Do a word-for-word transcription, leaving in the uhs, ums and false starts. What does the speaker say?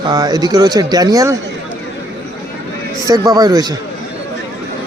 আহ, এদিকে রয়েছে ড্যানিয়েল, শেখ বাবাই রয়েছে।